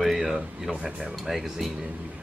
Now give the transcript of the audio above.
Way you don't have to have a magazine in. You can